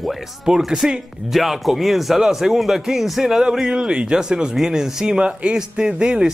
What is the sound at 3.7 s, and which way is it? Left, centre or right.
Speech, right.